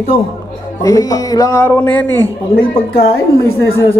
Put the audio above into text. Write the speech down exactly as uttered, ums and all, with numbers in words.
Ito. Pag may, Eh, ilang araw na yan eh. pag may pagkain, may sinasinasabi.